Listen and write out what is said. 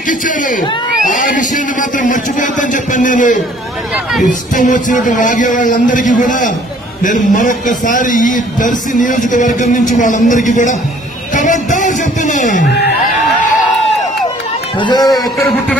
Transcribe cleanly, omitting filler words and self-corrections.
ఇచ్చారు. ఆ విషయాన్ని మాత్రం మర్చిపోవద్దని చెప్పాను నేను. ఇష్టం వచ్చినట్టు వాగే వాళ్ళందరికీ కూడా నేను మరొక్కసారి ఈ దర్శి నియోజకవర్గం నుంచి వాళ్ళందరికీ కూడా ఖబర్దార్ చెప్తున్నా. ప్రజలు ఒక్కరు గుర్తు.